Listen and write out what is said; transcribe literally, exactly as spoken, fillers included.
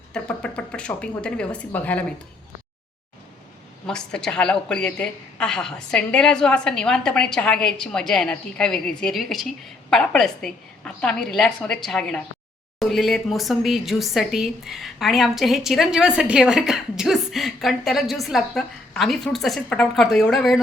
तर पटपट पटपट शॉपिंग होते आणि व्यवस्थित बघायला मिळतो. मस्त चहाला उकळी येते. आहा हा, संडेला जो असा निवांतपणे चहा घ्यायची मजा आहे ना, ती काय वेगळीच. एरवी कशी पळापळ असते. आता आम्ही रिलॅक्समध्ये चहा घेणार. सोललेले आहेत मोसंबी ज्यूससाठी आणि आमचे हे चिरंजीवासाठी आहे बरं का ज्यूस, कारण त्याला ज्यूस लागतं. आम्ही फ्रुट्स असेच पटापट खातो, एवढा वेळ.